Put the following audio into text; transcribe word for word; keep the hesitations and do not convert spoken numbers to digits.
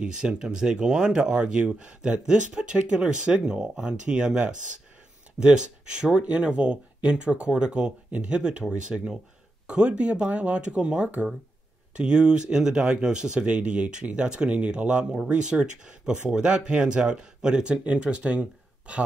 D symptoms. They go on to argue that this particular signal on T M S, this short interval intracortical inhibitory signal, could be a biological marker to use in the diagnosis of A D H D. That's going to need a lot more research before that pans out, but it's an interesting